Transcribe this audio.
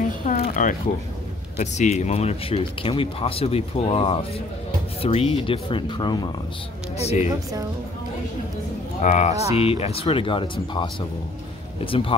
All right, cool. Let's see, moment of truth. Can we possibly pull off 3 different promos? Let's see. I hope so. See, I swear to God, it's impossible. It's impossible.